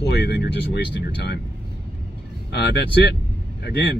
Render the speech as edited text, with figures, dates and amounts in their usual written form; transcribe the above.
Employee, then you're just wasting your time. That's it. Again,